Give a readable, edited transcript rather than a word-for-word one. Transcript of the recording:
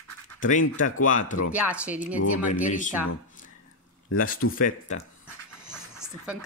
34. Mi piace, di mia zia Margherita. Bellissimo. La stufetta. Stufa.